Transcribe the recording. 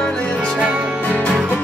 Train.